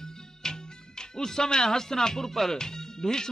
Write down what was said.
उस समय हस्तिनापुर पर भीष्म।